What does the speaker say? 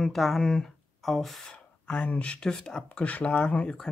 Dann auf einen Stift abgeschlagen. Ihr könnt